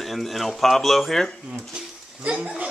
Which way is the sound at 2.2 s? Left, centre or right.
Right.